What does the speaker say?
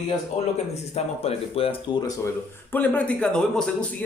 O lo que necesitamos para que puedas tú resolverlo. Ponlo en práctica, nos vemos en un siguiente.